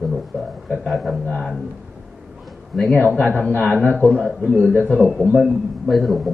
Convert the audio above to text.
สนุกกับการทำงาน ในแง่ของการทำงานนะคนอื่นจะสนุกผมไม่สนุกผม